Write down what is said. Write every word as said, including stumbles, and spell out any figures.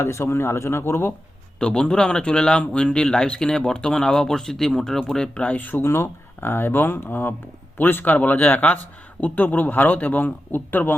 এসব নিয়ে আলোচনা করব। তো বন্ধুরা, আমরা চলে এলাম উইন্ডির লাইভ স্ক্রিনে। বর্তমান আবহাওয়া পরিস্থিতি মোটের উপরে প্রায় শুকনো এবং পরিষ্কার বলা যায় আকাশ। উত্তর পূর্ব ভারত এবং উত্তরবঙ্গ।